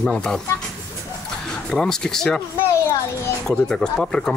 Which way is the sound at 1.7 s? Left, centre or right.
Centre.